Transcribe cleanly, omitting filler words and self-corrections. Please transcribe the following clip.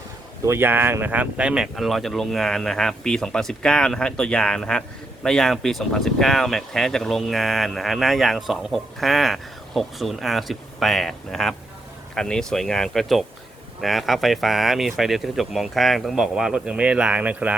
ตัวยางนะครับ ได้แม็กอัลลอยจากโรงงานนะฮะปี 2019 นะฮะตัวยางนะฮะได้ยางปี 2019 แม็กแท้จากโรงงานนะฮะหน้ายาง 265 60 R18 นะครับ คันนี้สวยงามกระจก นะพับไฟฟ้ามีไฟเลี้ยวที่กระจกมองข้าง ต้องบอกว่ารถยังไม่ได้ล้างนะครับ